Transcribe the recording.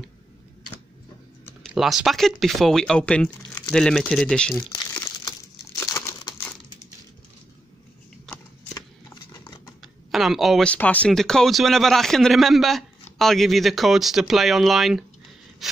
Last packet before we open the limited edition. And I'm always passing the codes whenever I can remember. I'll give you the codes to play online.